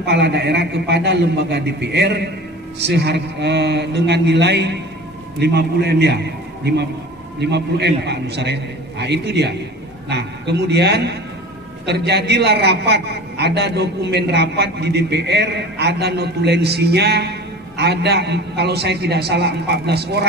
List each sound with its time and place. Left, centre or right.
0.0 s a man's voice: right